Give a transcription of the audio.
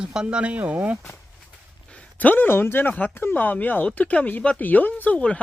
판단해요. 저는 언제나 같은 마음이야. 어떻게 하면 이 밭에 연속을.